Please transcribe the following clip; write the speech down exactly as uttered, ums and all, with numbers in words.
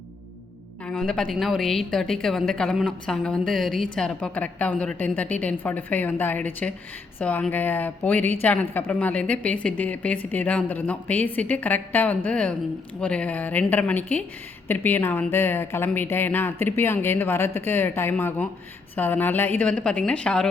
நாங்கள் வந்து பார்த்திங்கன்னா ஒரு எயிட் தேர்ட்டிக்கு வந்து கிளம்புனோம். ஸோ அங்கே வந்து ரீச் ஆகிறப்போ கரெக்டாக வந்து ஒரு ten thirty ten forty five வந்து ஆகிடுச்சு. ஸோ அங்கே போய் ரீச் ஆனதுக்கப்புறமாலேருந்தே பேசிட்டு பேசிகிட்டே தான் வந்திருந்தோம். பேசிட்டு கரெக்டாக வந்து ஒரு ரெண்டரை மணிக்கு திருப்பியும் நான் வந்து கிளம்பிட்டேன். ஏன்னா திருப்பியும் அங்கேருந்து வரத்துக்கு டைம் ஆகும். ஸோ அதனால் இது வந்து பார்த்திங்கன்னா ஷாரு.